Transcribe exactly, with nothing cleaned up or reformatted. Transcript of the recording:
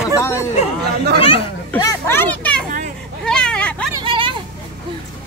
La Mónica. La, la Mónica.